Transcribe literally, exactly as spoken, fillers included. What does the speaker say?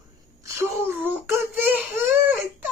Joe, look at the hair.